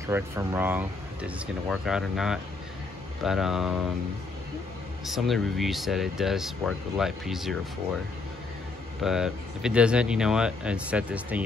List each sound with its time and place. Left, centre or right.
0.0 s speech: centre
5.0 s speech: centre
9.0 s speech: centre